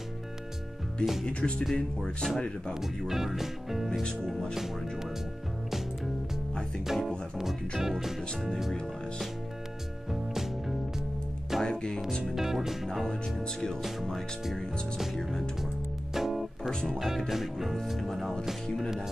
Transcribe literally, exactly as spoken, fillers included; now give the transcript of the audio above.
Being interested in or excited about what you are learning makes school much more enjoyable. I think people have more control over this than they realize. I have gained some important knowledge and skills from my experience as a peer mentor. Personal academic growth and my knowledge of human anatomy.